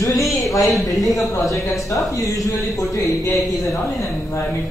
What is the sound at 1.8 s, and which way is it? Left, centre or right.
Speech, left.